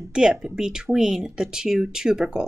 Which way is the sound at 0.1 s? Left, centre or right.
Centre.